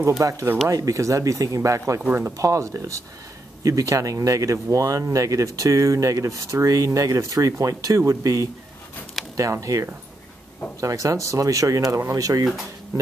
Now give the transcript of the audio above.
Go back to the right because that'd be thinking back like we're in the positives. You'd be counting -1, -2, -3, -3.2 would be down here. Does that make sense? So let me show you another one. Let me show you.